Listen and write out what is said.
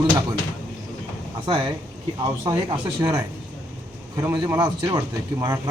दाखवलं. असं आहे की औसा हे एक असं शहर आहे, खरं म्हणजे मला आश्चर्य वाटतं की महाराष्ट्रात.